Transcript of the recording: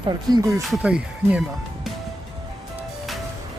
Parkingu już tutaj nie ma.